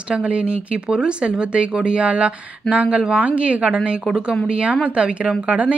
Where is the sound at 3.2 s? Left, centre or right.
Right.